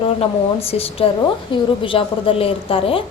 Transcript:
ನಮ್ಮ own sister, ಇವರು ಬಿಜಾಪುರದಲ್ಲೇ ಇರ್ತಾರೆ.